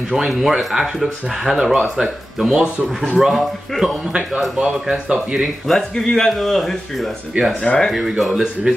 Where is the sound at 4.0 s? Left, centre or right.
Right.